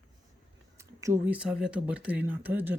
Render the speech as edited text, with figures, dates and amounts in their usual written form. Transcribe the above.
24व्या तर भर्तरीनाथ.